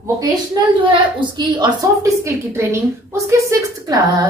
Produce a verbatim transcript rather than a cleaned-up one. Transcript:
Vocational जो है उसकी और सॉफ्ट स्किल की ट्रेनिंग उसके सिक्स्थ क्लास।